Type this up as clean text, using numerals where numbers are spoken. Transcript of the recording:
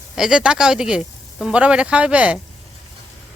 এই যে তাকা ওইদিকে, তুমি বড় ভাইটা খাওয়াইবে?